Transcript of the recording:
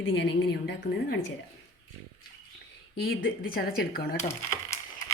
ഇത് ഞാൻ എങ്ങനെയാണ് ഉണ്ടാക്കുന്നതെന്ന് കാണിച്ചു തരാം. ഇത് ചതച്ചെടുക്കുകയാണ് കേട്ടോ.